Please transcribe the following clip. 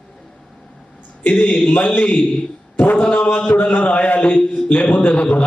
ఇది మళ్ళీ పోతనామాత్యుడన్న రాయాలి, లేకపోతే రేపు.